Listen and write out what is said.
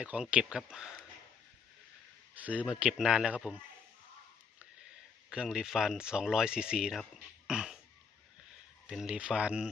ของเก็บครับ ซื้อมาเก็บนานแล้วครับผม เครื่องรีฟาน200ซีซีนะครับ เป็นรีฟาน